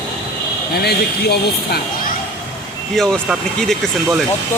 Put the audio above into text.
মানে যে কি অবস্থা, কি অবস্থা, আপনি কি দেখতেছেন বলেন?